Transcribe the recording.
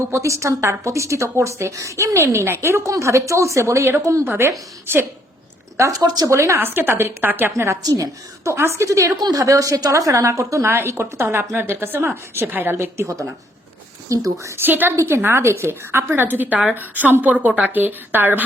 প্রতিষ্ঠান তার প্রতিষ্ঠিত করছে, এমনি এমনি না, এরকম ভাবে চলছে বলে, এরকম ভাবে সে কাজ করছে বলেই না আজকে তাকে আপনারা চিনেন। তো আজকে যদি এরকম ভাবেও সে চলাফেরা না করতো, না ই করতো, তাহলে আপনাদের কাছে না সে ভাইরাল ব্যক্তি হতো না। কিন্তু সেটার দিকে না দেখে আপনারা যদি তার সম্পর্কটাকে, তার